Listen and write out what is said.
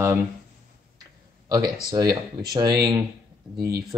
Okay, so yeah, we're showing the